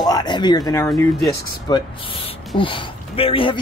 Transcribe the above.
A lot heavier than our new discs, but oof, very heavy.